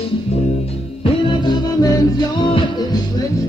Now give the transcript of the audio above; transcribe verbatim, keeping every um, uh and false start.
In a government yard in Trench.